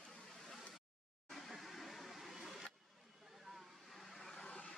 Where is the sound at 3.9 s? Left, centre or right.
Centre.